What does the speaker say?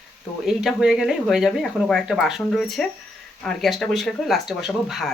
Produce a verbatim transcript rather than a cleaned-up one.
তো এইটা হয়ে গেলেই হয়ে যাবে। এখনও কয়েকটা বাসন রয়েছে, আর গ্যাসটা পরিষ্কার করে লাস্টে বসাবো ভাত।